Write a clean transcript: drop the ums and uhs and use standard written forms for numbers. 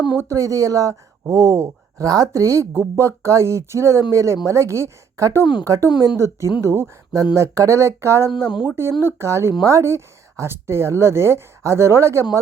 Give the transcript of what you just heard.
ಮೂತ್ರ ಇದೆಯಲ್ಲ. ಓ, ರಾತ್ರಿ ಗುಬ್ಬಕ್ಕ ಈ ಚೀಲದ ಮೇಲೆ ಮಲಗಿ ಕಟುಂ ಕಟುಂ ಎಂದು ತಿಂದು ನನ್ನ ಕಡಲೆಕಾಳನ್ನ ಮೂಟೆಯನ್ನು ಖಾಲಿ ಮಾಡಿ, ಅಷ್ಟೇ ಅಲ್ಲದೆ ಅದರೊಳಗೆ.